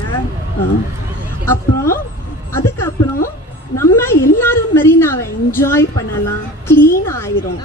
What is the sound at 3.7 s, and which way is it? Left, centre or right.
A woman's voice, centre.